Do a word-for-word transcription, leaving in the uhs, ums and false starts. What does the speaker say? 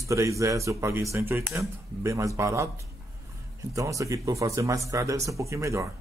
três S eu paguei cento e oitenta, bem mais barato. Então isso aqui, por fazer mais caro, deve ser um pouquinho melhor.